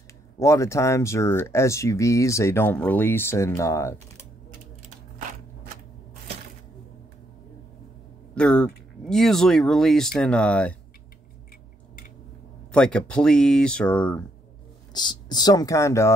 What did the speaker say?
A lot of times they're SUVs, they don't release in, they're usually released in like a police or some kind of